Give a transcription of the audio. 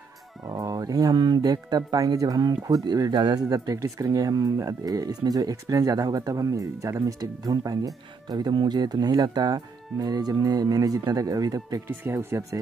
और यही हम देख तब पाएंगे जब हम खुद ज़्यादा से ज़्यादा प्रैक्टिस करेंगे, हम इसमें जो एक्सपीरियंस ज़्यादा होगा तब हम ज़्यादा मिस्टेक ढूंढ पाएंगे। तो अभी तो मुझे तो नहीं लगता, मैंने जितना तक अभी तक प्रैक्टिस किया है उस हिसाब से।